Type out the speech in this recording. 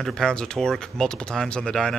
Pounds of torque multiple times on the dyno.